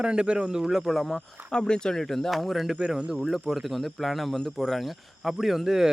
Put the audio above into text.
ரெண்டு பேரும் வந்து உள்ளே போகலாமா அப்படின்னு சொல்லிட்டு வந்து அவங்க ரெண்டு பேரும் வந்து உள்ளே போகிறதுக்கு வந்து பிளானை வந்து போடுறாங்க. அப்படி வந்து.